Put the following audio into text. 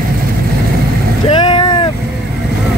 Jeff!